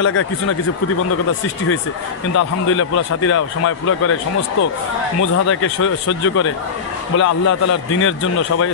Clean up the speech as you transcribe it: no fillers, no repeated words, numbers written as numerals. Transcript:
এলাকায় কিছু না কিছু প্রতিবন্ধকতা সৃষ্টি হয়েছে, কিন্তু আলহামদুলিল্লাহ পুরো সাথীরা সময় পুরো করে, সমস্ত মুজাহাদাকে সহ্য করে বলে আল্লাহ তাআলার দিনের জন্য সবাই।